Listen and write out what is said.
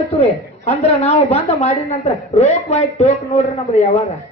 ಅಂದ್ರ ನಾವು ಬಂದ ಮಾಡಿದ ನಂತರ ರೋಕ್ ಬೈ ಟೋಕ್ ನೋಡ್ರಿ ನಮ್ದು ಯಾವಾರ.